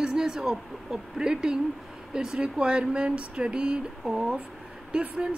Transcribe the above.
Business operating, its requirement, study of different.